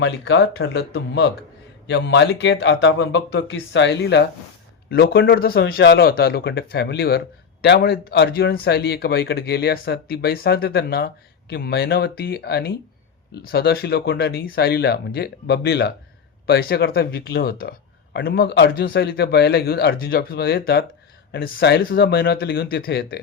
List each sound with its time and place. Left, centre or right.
0.0 s speech: left